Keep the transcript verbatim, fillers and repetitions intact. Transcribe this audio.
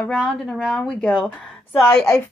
Around and around we go. So I, I